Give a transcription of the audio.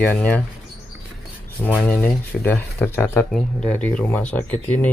Semuanya ini sudah tercatat nih dari rumah sakit ini.